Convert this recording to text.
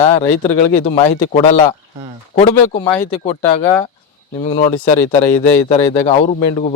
ರೈತರುಗಳಿಗೆ ಇದು ಮಾಹಿತಿ ಕೊಡಲ್ಲ. ಕೊಡಬೇಕು. ಮಾಹಿತಿ ಕೊಟ್ಟಾಗ ನಿಮ್ಗೆ ನೋಡಿ ಸರ್, ಈ ಥರ ಇದೆ, ಈ ಥರ ಇದ್ದಾಗ ಅವ್ರ ಮೈಂಡ್ಗೂ.